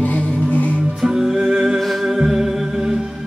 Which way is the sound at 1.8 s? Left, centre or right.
Centre.